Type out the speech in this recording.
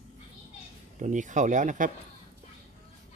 ตัวนี้เข้าแล้วนะครับ